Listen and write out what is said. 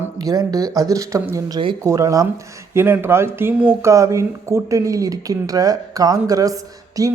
இரண்டு அதிர்ஷ்டம் என்றே கூறலாம். ஏனென்றால் திமுகவின் கூட்டணியில் இருக்கின்ற காங்கிரஸ்.